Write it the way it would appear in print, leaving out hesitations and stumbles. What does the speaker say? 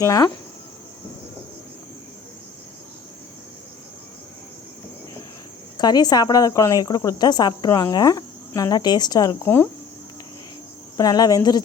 கறி சாப்பிடாத குழந்தைங்களுக்கு கூட கொடுத்தா சாப்பிட்ருவாங்க, நல்லா டேஸ்ட்டாக இருக்கும். இப்போ நல்லா வெந்துருச்சு.